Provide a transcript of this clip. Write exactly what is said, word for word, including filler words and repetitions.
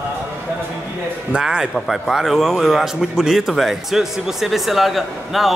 Ai, papai, para, eu amo, eu acho muito bonito, velho. Se, se você vê, você larga na